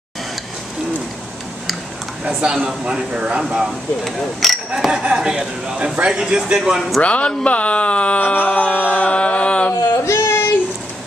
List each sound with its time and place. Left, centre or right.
2.2 s speech: centre
4.0 s speech: centre
7.0 s speech: left
9.7 s a sound: left